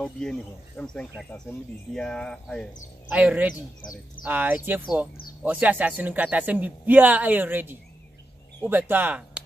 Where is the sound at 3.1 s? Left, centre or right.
Centre.